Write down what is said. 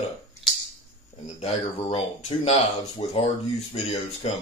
And the Dagger Verone. Two knives with hard use videos coming.